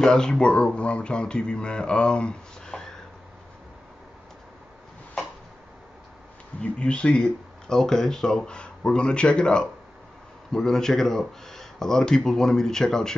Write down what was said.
Guys, your boy Earl from Ramen Time TV, man. You see it. Okay, so we're gonna check it out. We're gonna check it out. A lot of people wanted me to check out.